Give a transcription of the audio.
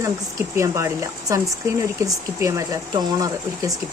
നമുക്ക് സ്കിപ്പ് ചെയ്യാൻ പാടില്ല. സൺസ്ക്രീൻ ഒരിക്കലും സ്കിപ്പ് ചെയ്യാൻ പറ്റില്ല. ടോണർ ഒരിക്കലും സ്കിപ്പ്.